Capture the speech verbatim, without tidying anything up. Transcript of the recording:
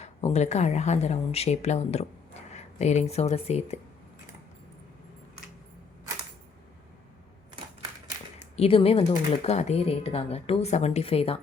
உங்களுக்கு அழகாக அந்த ரவுண்ட் ஷேப்பில் வந்துடும் இயரிங்ஸோடு சேர்த்து. இதுவுமே வந்து உங்களுக்கு அதே ரேட்டு தாங்க, two seventy five தான்.